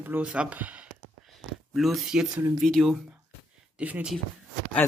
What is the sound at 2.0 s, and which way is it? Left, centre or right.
Speech, centre.